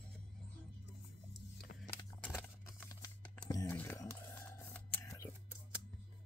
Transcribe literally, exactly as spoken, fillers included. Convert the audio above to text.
There we go. There's a